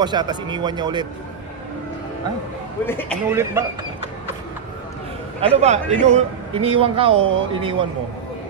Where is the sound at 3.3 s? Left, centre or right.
Centre.